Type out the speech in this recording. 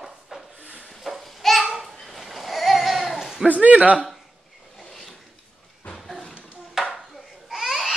Miss Nina.